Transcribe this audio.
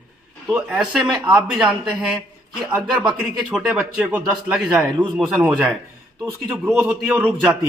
तो ऐसे में आप भी जानते हैं कि अगर बकरी के छोटे बच्चे को दस्त लग जाए, लूज मोशन हो जाए, तो उसकी जो ग्रोथ होती है वो रुक जाती है।